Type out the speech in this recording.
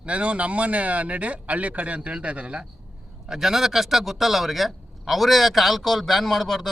ನಾನು ನಮ್ಮ ನಡೆ ಹಳ್ಳಿ ಕಡೆ ಅಂತ ಹೇಳ್ತಾ ಇದ್ದಾರಲ್ಲ, ಜನರ ಕಷ್ಟ ಗೊತ್ತಲ್ಲ ಅವರಿಗೆ. ಅವರೇ ಯಾಕೆ ಆಲ್ಕೋಹಾಲ್ ಬ್ಯಾನ್ ಮಾಡಬಾರ್ದು?